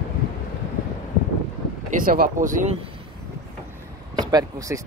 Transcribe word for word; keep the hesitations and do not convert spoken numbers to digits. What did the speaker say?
Esse é o vaporzinho. Espero que vocês